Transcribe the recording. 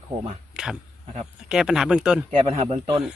โคมา ครับ นะครับ แก้ปัญหาเบื้องต้น แก้ปัญหาเบื้องต้น